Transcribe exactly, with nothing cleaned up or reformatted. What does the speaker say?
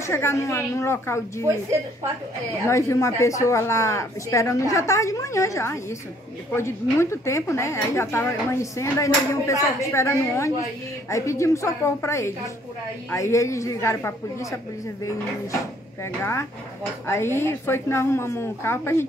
Chegar num, num local de... Nós vimos uma pessoa lá esperando, já estava de manhã já, isso. Depois de muito tempo, né? Aí já estava amanhecendo, aí nós vimos um pessoal esperando o ônibus, aí pedimos socorro para eles. Aí eles ligaram para a polícia, a polícia veio nos pegar. Aí foi que nós arrumamos um carro para a gente.